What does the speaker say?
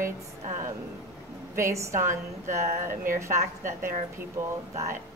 Based on the mere fact that there are people that